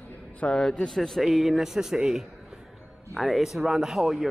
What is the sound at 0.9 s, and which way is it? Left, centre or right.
A man's voice, centre.